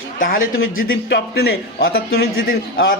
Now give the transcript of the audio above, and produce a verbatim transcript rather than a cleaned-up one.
তাহলে তুমি যেদিন টপ টেনে, অর্থাৎ তুমি যেদিন।